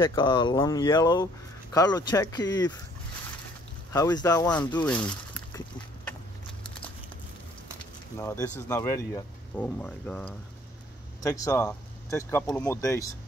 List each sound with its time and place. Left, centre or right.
0.0 s speech: left
3.9 s speech: centre
4.7 s a sound: centre
8.2 s speech: centre